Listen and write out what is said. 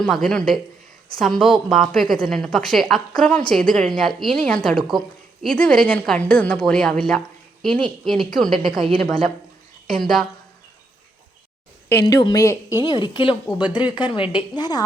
മകനുണ്ട്. സംഭവം ബാപ്പയൊക്കെ തന്നെയാണ്. പക്ഷേ അക്രമം ചെയ്തു കഴിഞ്ഞാൽ ഇനി ഞാൻ തടുക്കും. ഇതുവരെ ഞാൻ കണ്ടു നിന്ന പോലെയാവില്ല. ഇനി എനിക്കുണ്ട് എന്റെ കയ്യിന് ബലം. എന്താ, എന്റെ ഉമ്മയെ ഇനി ഒരിക്കലും ഉപദ്രവിക്കാൻ വേണ്ടി ഞാൻ.